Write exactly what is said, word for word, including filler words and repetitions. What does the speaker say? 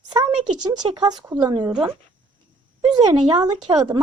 Sermek için çekas kullanıyorum. Üzerine yağlı kağıdımı